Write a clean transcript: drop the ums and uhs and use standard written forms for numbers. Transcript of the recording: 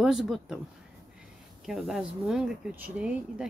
12 botão, que é o das mangas que eu tirei e